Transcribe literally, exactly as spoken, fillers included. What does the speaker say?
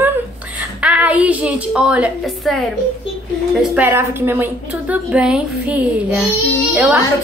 Aí, gente, olha, é sério. Eu esperava que minha mãe... Tudo bem, filha. Eu acho.